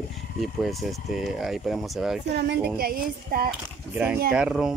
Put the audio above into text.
Y pues ahí podemos observar un Solamente que ahí está gran carro.